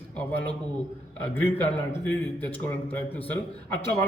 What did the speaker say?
వాళ్ళకు green card లాంటిది తెచ్చుకోవడానికి ప్రయత్నిస్తారు. అట్లా.